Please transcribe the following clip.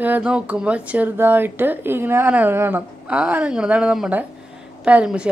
നോക്കുമ്പോൾ ചെറുതായിട്ട് ഇങ്ങനെ അനങ്ങണ കാണാം. ആ അനങ്ങണതാണ് നമ്മുടെ പാരമീസിയം.